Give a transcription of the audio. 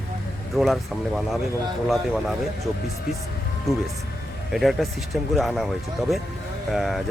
Trawler সামনে বাঁধা হবে এবং ট্রলাতে বাঁধা হবে 24 পিস 2 বেস। এটা একটা সিস্টেম করে আনা হয়েছে। তবে।